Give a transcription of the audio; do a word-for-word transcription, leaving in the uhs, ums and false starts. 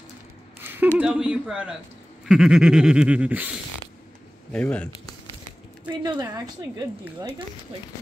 W product. Amen. Wait, no, they're actually good. Do you like them? Like.